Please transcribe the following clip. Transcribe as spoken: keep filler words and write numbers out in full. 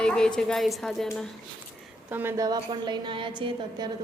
થઈ ગઈ છે ગાઈસ હાજરના. તો અમે દવા પણ લઈને આવ્યા છીએ. તો અત્યારે તો.